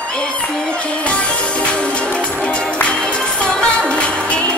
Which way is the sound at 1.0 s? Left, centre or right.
Left.